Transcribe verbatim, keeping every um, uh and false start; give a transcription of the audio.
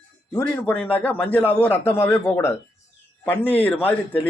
Urine போனீங்கன்னாக்கா மஞ்சளாவோ ரத்தமாகவே போகக்கூடாது, பன்னீர் மாதிரி தெளி.